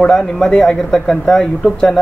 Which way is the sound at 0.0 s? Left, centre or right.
Centre.